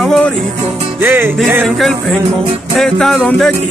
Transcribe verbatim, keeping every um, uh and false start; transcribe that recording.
Favorito. Yeah, dicen que el penco está donde.